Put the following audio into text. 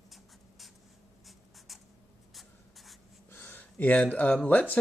And let's